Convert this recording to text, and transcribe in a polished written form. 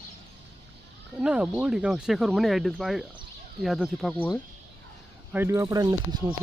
ના, બોરડી કાંક છે ખરું, મને આઈડિયા યાદ નથી પાકવું હવે. આઈડિયા આપણે નથી શું છે.